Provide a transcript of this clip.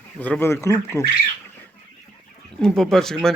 Зробили крупку. Ну, по-перше, менше.